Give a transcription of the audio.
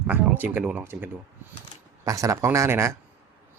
มาลองชิมกันดูลองชิมกันดู ไปสลับกล้องหน้าเลยนะ